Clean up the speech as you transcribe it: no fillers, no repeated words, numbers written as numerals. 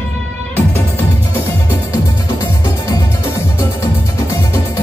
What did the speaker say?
(no speech)